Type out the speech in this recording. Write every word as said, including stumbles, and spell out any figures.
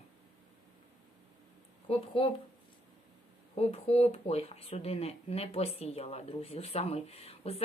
Хоп-хоп. Хоп-хоп. Ой, а сюди не, не посіяла, друзі. У самий, у.